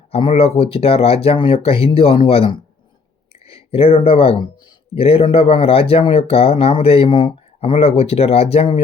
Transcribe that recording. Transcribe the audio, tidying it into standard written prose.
అమల్లోకి వచ్చుట, రాజ్యాంగం యొక్క హిందీ అనువాదం. 22వ భాగం. 22వ భాగం రాజ్యాంగం యొక్క నామధేయము అమల్లోకి వచ్చుట, రాజ్యాంగం.